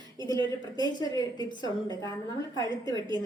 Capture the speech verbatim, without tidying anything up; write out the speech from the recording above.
ഇതിലൊരു പ്രത്യേകിച്ച് ഒരു ടിപ്സ് ഉണ്ട്. കാരണം നമ്മൾ കഴുത്ത് വെട്ടിയെന്ന്.